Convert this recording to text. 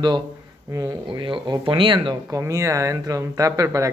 O poniendo comida dentro de un tupper para